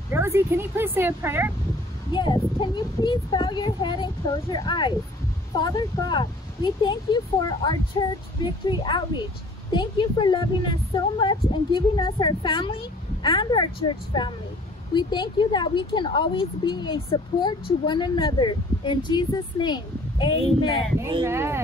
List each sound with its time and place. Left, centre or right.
0.1 s a woman's voice: centre
2.1 s speech: centre
21.0 s a woman's voice: centre